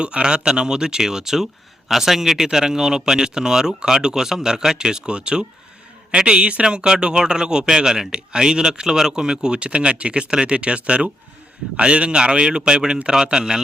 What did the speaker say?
అర్హత నమోదు చేయవచ్చు. అసంఘటిత రంగంలో పనిచేస్తున్న వారు కార్డు కోసం దరఖాస్తు చేసుకోవచ్చు. అయితే ఈ శ్రమ్ కార్డు హోల్డర్లకు ఉపయోగాలంటే 5 లక్షల వరకు మీకు ఉచితంగా చికిత్సలు అయితే చేస్తారు. అదేవిధంగా 60 ఏళ్ళు పైబడిన తర్వాత నెల